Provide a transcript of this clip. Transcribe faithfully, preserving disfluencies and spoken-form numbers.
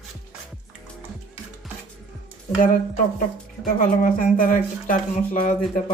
যারা টক টক খেতে ভালোবাসেন তারা একটু চাট মশলাও দিতে পারেন।